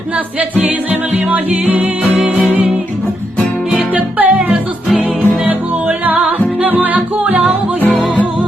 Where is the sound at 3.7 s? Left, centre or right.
Right.